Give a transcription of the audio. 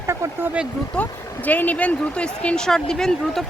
করতে হবে দ্রুত, যেই নেবেন দ্রুত স্ক্রিনশট দিবেন, দ্রুত।